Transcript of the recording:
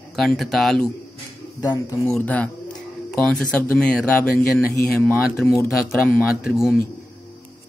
कंठ, तालु, दंत, मूर्धा। कौन से शब्द में रा व्यंजन नहीं है? मातृ, मूर्धा, क्रम, मातृभूमि।